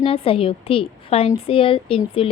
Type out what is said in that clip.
સહયોગથી ફાઇનાન્શિયલ.